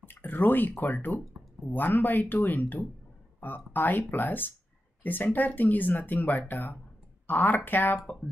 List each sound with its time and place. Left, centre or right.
0.0 s speech: left